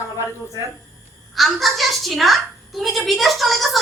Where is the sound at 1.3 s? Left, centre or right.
Centre.